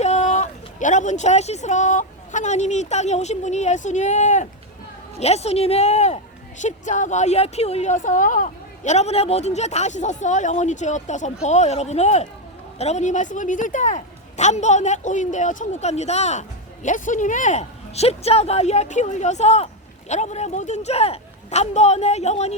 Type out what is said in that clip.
여러분 죄 씻으러 하나님이 이 땅에 오신 분이 예수님. 예수님의 십자가에 피 흘려서 여러분의 모든 죄 다 씻었어. 영원히 죄 없다 선포. 여러분이 이 말씀을 믿을 때 단번에 의인되어 천국 갑니다. 예수님의 십자가에 피 흘려서 여러분의 모든 죄 단번에 영원히.